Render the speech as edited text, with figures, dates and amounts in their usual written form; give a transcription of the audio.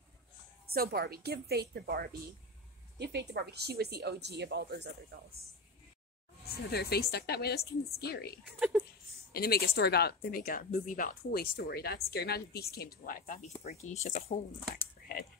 So Barbie, give faith to Barbie. Give faith to Barbie, because she was the OG of all those other dolls. So their face stuck that way, that's kind of scary. And they make a story about, they make a movie about Toy Story. That's scary. Imagine if these came to life. That'd be freaky. She has a hole in the back of her head.